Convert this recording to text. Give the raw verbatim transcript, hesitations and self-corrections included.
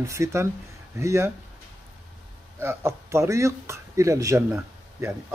الفتن هي الطريق إلى الجنة، يعني.